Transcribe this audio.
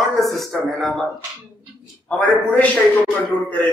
System है ना हमारे पूरे शरीर को कंट्रोल करेगा।